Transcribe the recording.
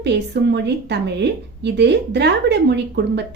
பேசும் மொழி தமிழ். இது திராவிட மொழி குடும்பத்தை.